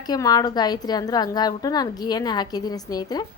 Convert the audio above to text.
ಮಾಡು ಗಾಯತ್ರಿ ಅಂದರು. ಹಂಗಾಗ್ಬಿಟ್ಟು ನಾನು ಗೀಯನ್ನೇ ಹಾಕಿದ್ದೀನಿ ಸ್ನೇಹಿತರೆ.